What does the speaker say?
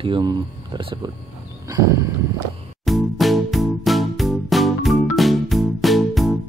Medium tersebut.